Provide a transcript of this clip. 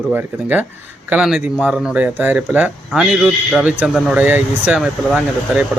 உருவாயிருக்குதுங்க. கலாநிதி மாறனுடைய தயாரிப்பில் அனிருத் ரவிச்சந்திரனுடைய இசையமைப்பில் தாங்க இந்த திரைப்படம்.